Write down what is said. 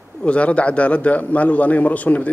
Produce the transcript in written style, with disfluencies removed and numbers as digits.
Wasaaradda cadaaladda maalin aniga mar isu nimid.